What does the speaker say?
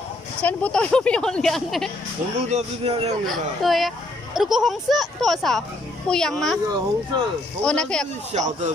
全部都有漂亮哎。全部都是漂亮的吧？对呀，如果红色多少？不一样吗？那个红色，哦，那个是小的。